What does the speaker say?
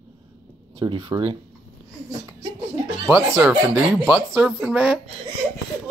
Tutti Frutti. Butt surfing, dude. You butt surfing, man?